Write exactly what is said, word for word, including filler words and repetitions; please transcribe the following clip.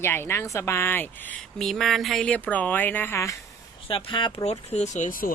ใหญ่นั่งสบาย มีม่านให้เรียบร้อยนะคะ สภาพรถคือสวยๆ